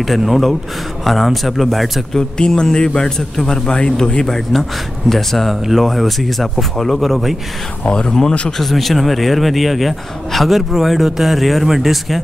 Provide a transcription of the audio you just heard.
है, no doubt, आराम से आप लोग बैठ सकते हो, 3 बंदे भी बैठ सकते हो, पर भाई 2 ही बैठना, जैसा लॉ है उसी हिसाब को फॉलो करो भाई। और मोनोशॉक सस्पेंशन हमें रेयर में दिया गया, हगर प्रोवाइड होता है, रेयर में डिस्क है।